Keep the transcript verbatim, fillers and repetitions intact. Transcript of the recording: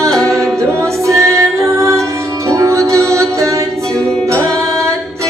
До села, буду танцювати.